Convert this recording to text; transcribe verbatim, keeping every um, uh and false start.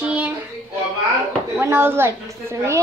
When I was like three.